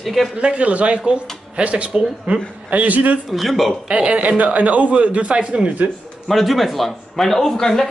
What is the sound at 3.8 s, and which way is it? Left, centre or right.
A man's voice, right.